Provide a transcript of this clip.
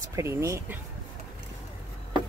It's pretty neat.